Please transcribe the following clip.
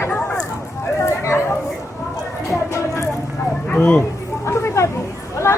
Ano kay Daddy?